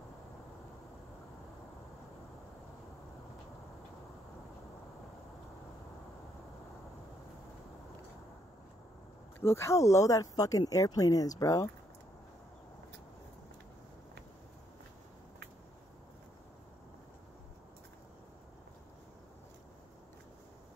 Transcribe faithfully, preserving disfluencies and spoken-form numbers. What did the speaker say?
Look how low that fucking airplane is, bro.